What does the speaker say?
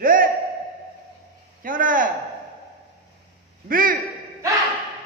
Ret. Kyang re. Bi.